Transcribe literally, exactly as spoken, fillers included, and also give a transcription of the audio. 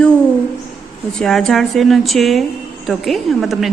પછી આ ઝાડ શેનું છે? તો કે આમાં તમને.